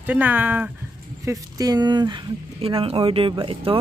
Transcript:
Ito na, 15, ilang order ba ito?